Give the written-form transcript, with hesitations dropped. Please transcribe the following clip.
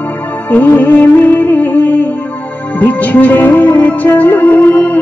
ए मेरे बिछड़े चमन।